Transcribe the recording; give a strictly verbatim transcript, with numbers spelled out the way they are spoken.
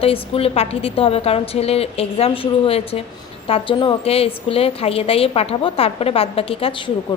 তো স্কুলে পাঠিয়ে দিতে হবে, কারণ ছেলের এক্সাম শুরু হয়েছে, তার জন্য ওকে স্কুলে খাইয়ে দাইয়ে পাঠাবো, তারপরে বাদবাকি কাজ শুরু করব।